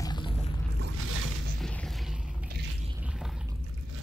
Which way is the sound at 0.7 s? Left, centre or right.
Right.